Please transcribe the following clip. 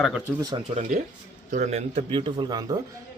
అక్కడ చూపిస్తాను చూడండి. చూడండి ఎంత బ్యూటిఫుల్గా ఉందో.